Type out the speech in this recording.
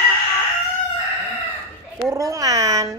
Kurungan.